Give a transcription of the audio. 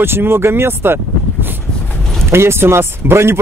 Очень много места. Есть у нас.